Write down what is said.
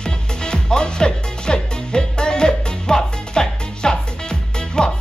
Und Schritt, Schritt, Hip and Hip, Cross, Back, Chasse, Cross.